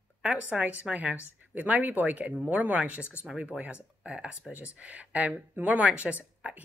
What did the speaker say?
Outside to my house with my wee boy getting more and more anxious because my wee boy has Asperger's. More and more anxious.